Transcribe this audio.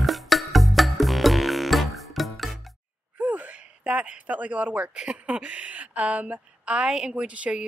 Whew, that felt like a lot of work. I am going to show you